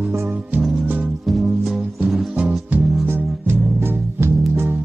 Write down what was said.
(no speech)